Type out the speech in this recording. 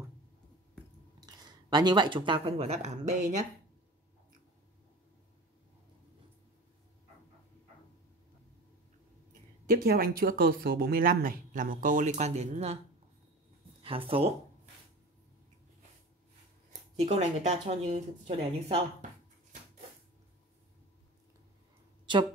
Và như vậy chúng ta khoanh vào đáp án B nhé. Tiếp theo anh chữa câu số 45 này là một câu liên quan đến hàm số. Thì câu này người ta cho đề như sau. Cho.